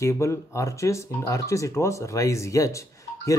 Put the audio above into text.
Cable arches, in arches it was rise H. Here.